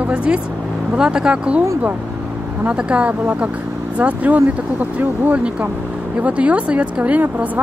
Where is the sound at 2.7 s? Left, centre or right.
Centre.